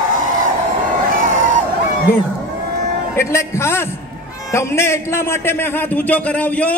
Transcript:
Good. એટલે ખાસ તમને એટલા માટે મેં હાથ ઊંચો કરાવ્યો.